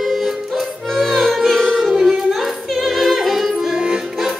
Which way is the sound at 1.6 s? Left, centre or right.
Centre.